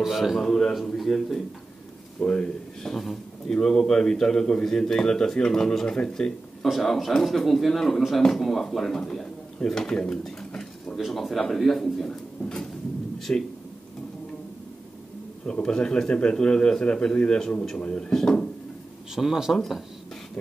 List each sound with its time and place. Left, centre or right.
0.0 s speech: centre
0.5 s a man's voice: centre
2.1 s a man's voice: left
9.6 s pigeon: centre
11.0 s speech: centre
13.3 s speech: left
15.6 s speech: centre
18.1 s a man's voice: centre
19.1 s speech: centre